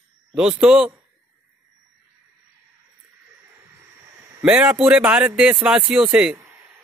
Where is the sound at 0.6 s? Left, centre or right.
Centre.